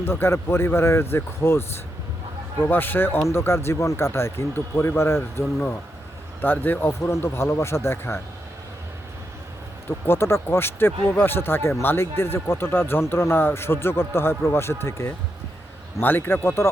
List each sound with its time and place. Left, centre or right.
0.0 s a man's voice: left
6.4 s a man's voice: left
10.1 s a man's voice: left